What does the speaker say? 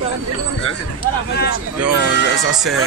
Donc, ça c'est.